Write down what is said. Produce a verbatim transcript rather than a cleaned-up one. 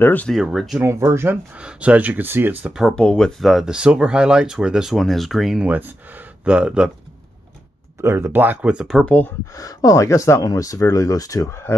There's the original version. So as you can see, it's the purple with the, the silver highlights, where this one is green with the, the, or the black with the purple. Well, I guess that one was severely loose too. I